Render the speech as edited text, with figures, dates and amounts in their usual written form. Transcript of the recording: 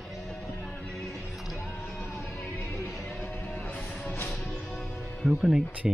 Open 18.